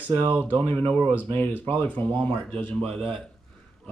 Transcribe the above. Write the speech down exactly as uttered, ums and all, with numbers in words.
L, don't even know where it was made. It's probably from Walmart, judging by that.